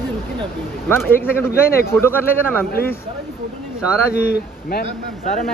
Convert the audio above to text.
Ma'am एक second रुक जाइए ना, एक फोटो कर लेते ना ma'am please. Sara ji. Ma'am, Sara.